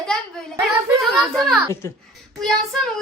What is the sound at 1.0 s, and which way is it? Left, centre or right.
Speech, centre.